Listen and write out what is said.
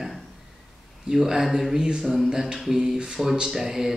You are the reason that we forged ahead.